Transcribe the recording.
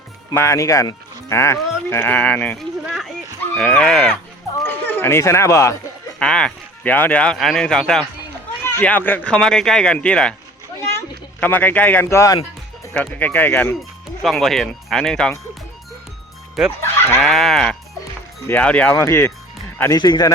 มาอันนี้กัน นี่ อันนี้ชนะบ่ เดี๋ยว เดี๋ยว หนึ่ง สอง สาม เดี๋ยว เข้ามาใกล้ๆ กันติล่ะ เข้ามาใกล้ๆ กันก่อน ก็ใกล้ๆ กัน กล้องบ่เห็น หนึ่ง สอง ปึ๊บ เดี๋ยว เดี๋ยว มาพี้ อันนี้ชิงชนะ